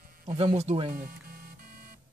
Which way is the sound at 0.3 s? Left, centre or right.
Right.